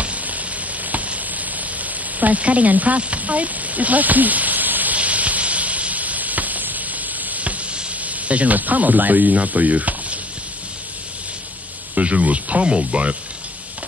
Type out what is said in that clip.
Plus cutting on profit. It left me. Decision was pummeled 来るといいなという。 Decision was pummeled by.